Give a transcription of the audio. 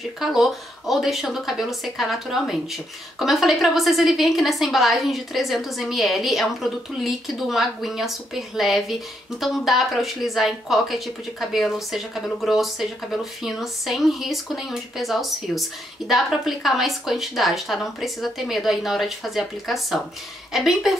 De calor ou deixando o cabelo secar naturalmente. Como eu falei pra vocês, ele vem aqui nessa embalagem de 300 ml, é um produto líquido, uma aguinha super leve, então dá pra utilizar em qualquer tipo de cabelo, seja cabelo grosso, seja cabelo fino, sem risco nenhum de pesar os fios. E dá pra aplicar mais quantidade, tá? Não precisa ter medo aí na hora de fazer a aplicação. É bem